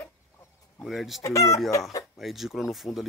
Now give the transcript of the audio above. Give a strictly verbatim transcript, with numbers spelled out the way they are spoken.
A mulher destruiu ali, ó, a edícula no fundo ali.